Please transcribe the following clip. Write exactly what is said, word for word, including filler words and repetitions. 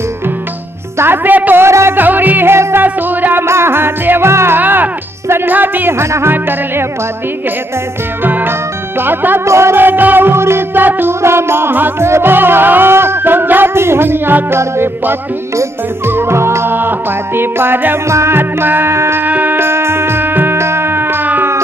सासे तोरा गौरी है ससुरा महादेवा, संध्या बिहनहा कर ले पति के तै सेवा। सासा तोरे गौरी ससुरा महादेवा, संध्या बिहनिया कर ले पति के सेवा। पति परमात्मा।